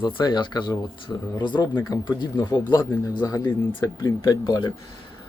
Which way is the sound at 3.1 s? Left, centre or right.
Left.